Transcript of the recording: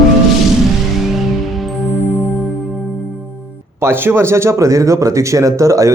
500 वर्षाच्या प्रदीर्घ प्रतीक्षेनंतर.